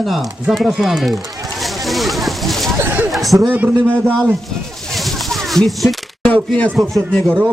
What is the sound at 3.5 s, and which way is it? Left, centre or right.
Speech, right.